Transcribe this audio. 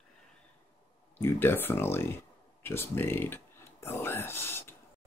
You definitely just made the list.